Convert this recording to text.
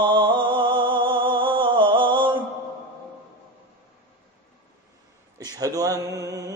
أشهد أن.